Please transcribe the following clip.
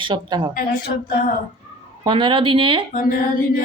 Soptaho. Ek soptaho. 15 dine. 15 dine.